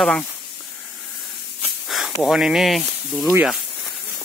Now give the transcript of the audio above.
Bang. Pohon ini dulu ya.